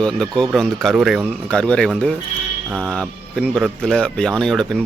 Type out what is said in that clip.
இந்த கோபுரம் வந்து கருவறை வந்து பின்புறத்தில் யானையோட.